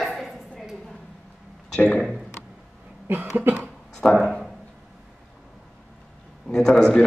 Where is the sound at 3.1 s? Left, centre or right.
Right.